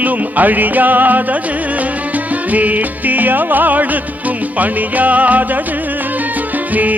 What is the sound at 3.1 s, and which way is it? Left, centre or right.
Music, right.